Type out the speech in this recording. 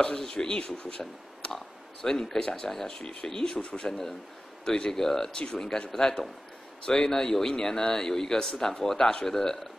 师是学艺术出身的啊，所以你可以想象一下，学艺术出身的人对这个技术应该是不太懂的。所以呢，有一年呢，有一个斯坦福大学的。